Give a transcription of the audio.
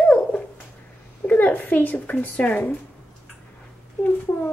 Look at that face of concern.